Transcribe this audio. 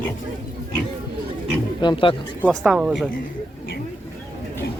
Прям так пластами лежать.